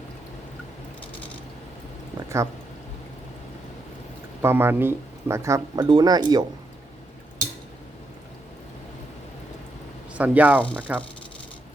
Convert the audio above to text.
นะครับ ประมาณนี้นะครับ มาดูหน้าเอี่ยว สันยาวนะครับ